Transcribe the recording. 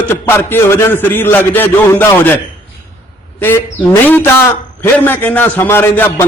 چ پرچے ہو جان، سریر لگ جائے، جو ہوندا ہو جائے۔ تے نہیں تاں فیر میں کہندا سماں رہندیاں۔